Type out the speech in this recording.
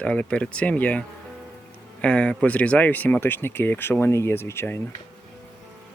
Але перед цим я позрізаю всі маточники, якщо вони є, звичайно.